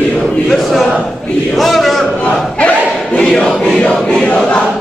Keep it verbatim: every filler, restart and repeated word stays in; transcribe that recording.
Listen. Louder.